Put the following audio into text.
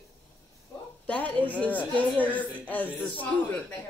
That is as good as the scooter.